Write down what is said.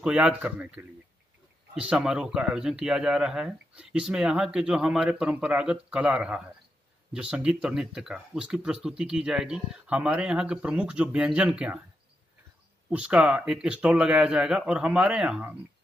को याद करने के लिए इस समारोह का आयोजन किया जा रहा है। इसमें यहाँ के जो हमारे परंपरागत कला रहा है, जो संगीत और नृत्य का, उसकी प्रस्तुति की जाएगी। हमारे यहाँ के प्रमुख जो व्यंजन क्या है उसका एक स्टॉल लगाया जाएगा और हमारे यहाँ।